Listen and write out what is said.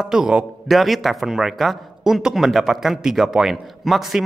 Satu rogue dari tavern mereka untuk mendapatkan 3 poin. Maksimal.